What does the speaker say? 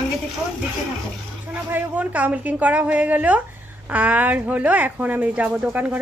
সঙ্গে থেকো, দেখতে থাকো। সোনা ভাই বোন, কাউ মিল্কিং করা হয়ে গেল। আর হলো এখন আমি যাব দোকান ঘরে।